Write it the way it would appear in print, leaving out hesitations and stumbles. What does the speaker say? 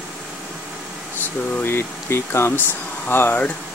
So it becomes hard.